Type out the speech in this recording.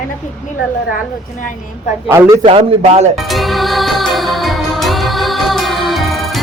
ఆయన కిడ్నీలలో రాళ్ళు వచ్చినాయి, ఆయన ఏం పని వాళ్ళ ఫ్యామిలీ బాలే.